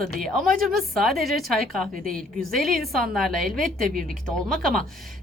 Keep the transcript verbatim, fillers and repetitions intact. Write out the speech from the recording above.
Diye. Amacımız sadece çay kahve değil. Güzel insanlarla elbette birlikte olmak ama